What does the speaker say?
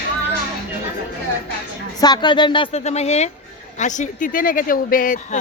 साखळदंड असतं तर मग हे अशी तिथे नाही का ते उभे आहेत.